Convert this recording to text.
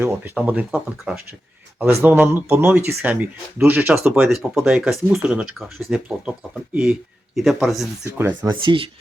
Опір. Там один клапан краще. Але знову по новій тій схемі дуже часто буває, десь попадає якась мусориночка, щось неплотно клапан, і йде паразитна циркуляція. На цій.